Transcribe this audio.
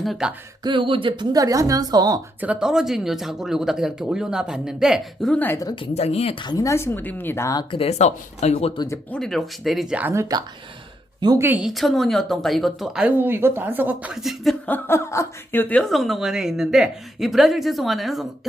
않을까. 그 요거 이제 분갈이 하면서 제가 떨어진 요 자구를 요거다 그냥 이렇게 올려놔 봤는데 이런 아이들은 굉장히 강인한 식물입니다. 그래서 요것도 이제 뿌리를 혹시 내리지 않을까. 요게 2,000원이었던가. 이것도 아유 이것도 안 사갖고 진짜. 이것도 여성농원에 있는데 이 브라질 채송화는.